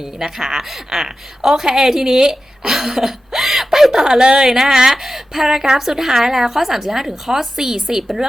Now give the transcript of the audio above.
นะคะอ่ะโอเคทีนี้ ไปต่อเลยนะคะ paragraph สุดท้ายแล้วข้อ 35 ถึงข้อ 40 เป็นเรื่อง